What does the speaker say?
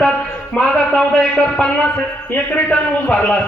माझा 14 एकर 50 एकरी टन ऊस भरला.